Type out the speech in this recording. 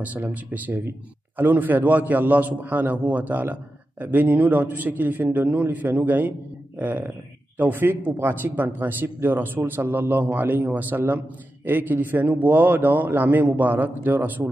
Sallam ti pe servi. Alor nou fer dwa ki Allah subhanahu wa ta'ala beni nou dan tou seki li finn donn nou, li fer nou gagn tawfik pou pratik bann prinsip de Rasoul sallallahu alayhi wa sallam, e ki li fer nou bwar dan lame moubarak de Rasoul.